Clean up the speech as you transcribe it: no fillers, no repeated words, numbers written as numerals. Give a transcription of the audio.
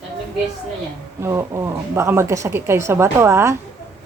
Tatlong beses na yan. Oo. Baka magkasakit kayo sa bato, ha?